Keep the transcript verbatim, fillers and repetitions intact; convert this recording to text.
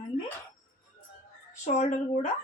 అండి. షోల్డర్ కూడా.